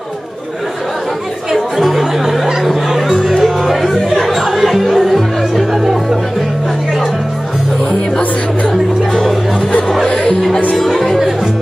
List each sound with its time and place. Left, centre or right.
1.5 s music: centre
8.6 s music: centre
9.7 s music: left
10.8 s music: centre